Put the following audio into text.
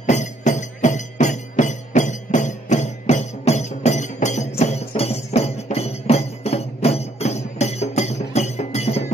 (no speech)